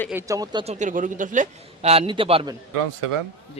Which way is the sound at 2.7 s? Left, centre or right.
Right.